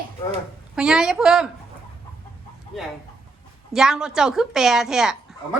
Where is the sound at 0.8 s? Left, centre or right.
Centre.